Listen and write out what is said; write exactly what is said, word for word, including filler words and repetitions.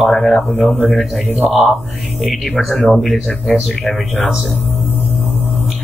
और अगर आपको लोन वगैरह चाहिए तो आप अस्सी परसेंट लोन भी ले सकते हैं state life insurance से।